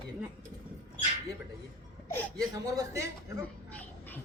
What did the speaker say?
ये. ये बेटा, ये ये, समोर बसते. हे बघ.